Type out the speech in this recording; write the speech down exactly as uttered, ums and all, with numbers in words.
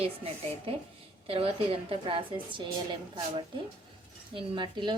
చేసినట్టయితే తర్వాత ఇదంతా ప్రాసెస్ చేయలేము కాబట్టి నేను మట్టిలో.